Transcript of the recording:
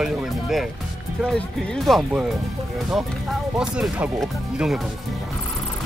하려고 했는데 tricycle 1도 안 보여요. 그래서 버스를 타고 이동해 보겠습니다.